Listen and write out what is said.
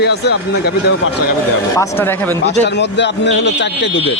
আছে, আপনার গাভি দেবো, 5টা গাভি দেবো। 5টা দেখাবেন। পাঁচটার মধ্যে আপনি হলো 4টে দুধের।